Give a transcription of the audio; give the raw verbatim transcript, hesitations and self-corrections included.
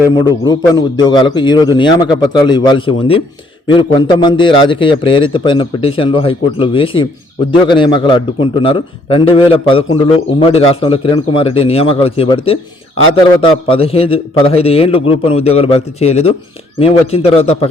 మూడు group one ఉద్యోగాలకు ఈరోజు నియామక పత్రాలు ఇవ్వాల్సి ఉంది. మీరు కొంతమంది రాజకీయ ప్రేరితమైన పిటిషన్లు హైకోర్టులో వేసి ఉద్యోగ నియామకాలు అడ్డుకుంటున్నారు. రెండు వేల పదకొండులో ఉమ్మడి రాష్ట్రంలో కిరణ్ కుమార్ రెడ్డి నియామకాలు చేపడితే ఆ తర్వాత పదహైదు పదహైదు ఏండ్లు గ్రూప్ వన్ ఉద్యోగాలు భర్తీ చేయలేదు. మేము వచ్చిన తర్వాత.